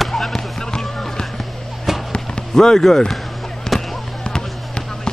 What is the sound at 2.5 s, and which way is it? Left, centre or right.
Speech, centre.